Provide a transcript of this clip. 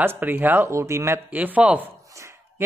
Perihal Ultimate Evolve.